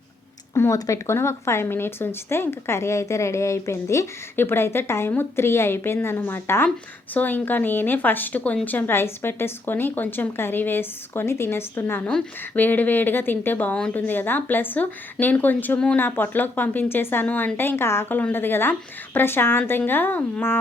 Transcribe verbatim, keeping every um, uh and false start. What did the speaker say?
మూత పెట్టుకొని ఒక ఫైవ్ మినిట్స్ ఉంచితే ఇంకా కర్రీ అయితే రెడీ అయిపోయింది. ఇప్పుడైతే టైము త్రీ అయిపోయింది అనమాట. సో ఇంకా నేనే ఫస్ట్ కొంచెం రైస్ పెట్టేసుకొని కొంచెం కర్రీ వేసుకొని తినేస్తున్నాను. వేడి వేడిగా తింటే బాగుంటుంది కదా. ప్లస్ నేను కొంచెము నా పొట్టలోకి పంపించేశాను అంటే ఇంకా ఆకలి ఉండదు కదా, ప్రశాంతంగా మా.